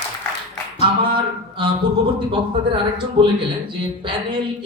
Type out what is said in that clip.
আমার পূর্ববর্তী বক্তাদের আরেকজন বলে গেলেন যে প্যানেল।